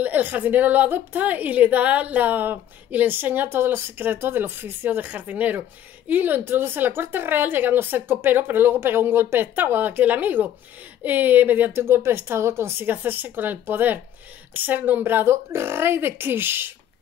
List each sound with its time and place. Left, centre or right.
0.0 s a woman's voice: right